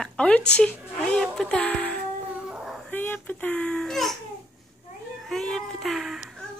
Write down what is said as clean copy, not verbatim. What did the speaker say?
옳지. 아, 예쁘다. 아, 예쁘다. 아, 예쁘다.